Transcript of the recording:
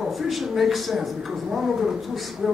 Coefficient makes sense because 1 over 2 square.